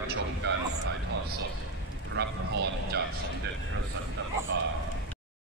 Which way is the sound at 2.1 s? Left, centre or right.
Right.